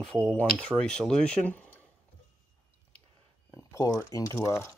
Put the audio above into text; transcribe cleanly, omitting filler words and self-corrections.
413 solution and pour it into a